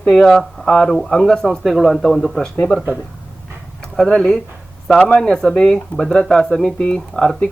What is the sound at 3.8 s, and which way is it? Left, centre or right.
Speech, centre.